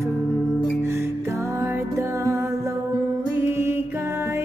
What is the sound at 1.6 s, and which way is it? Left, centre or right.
Music, right.